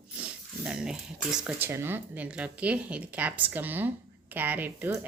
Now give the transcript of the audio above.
ఇదండి తీసుకొచ్చాను. దీంట్లోకి ఇది క్యాప్సికము, క్యారెట్.